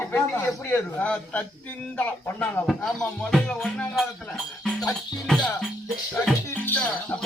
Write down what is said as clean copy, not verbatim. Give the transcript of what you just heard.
பெட்டிக்கு எப்படி ஏறுவ? தட்டிந்தா. ஒன்னாங்காலம். ஆமா, முதல்ல ஒன்னாம் காலத்துல தட்டிந்தா தட்டிந்தா.